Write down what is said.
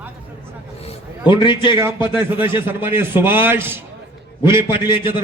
उंडरीचे ग्रामपंचायत सदस्य सन्माननीय सुभाष घुले पाटील यांच्या.